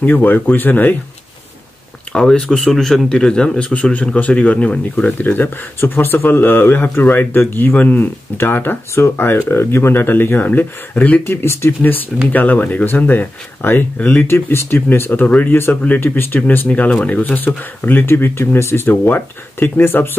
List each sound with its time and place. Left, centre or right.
0.0 s a man's voice: left
2.1 s a man's voice: centre; by 11.1 s left
11.2 s a man's voice: left
14.3 s a man's voice: left